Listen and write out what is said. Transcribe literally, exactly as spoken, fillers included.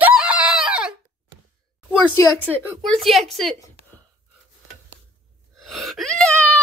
Ah! Where's the exit? Where's the exit? No!